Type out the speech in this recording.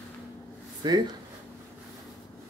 See?